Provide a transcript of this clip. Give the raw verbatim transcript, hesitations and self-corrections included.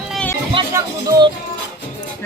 구독.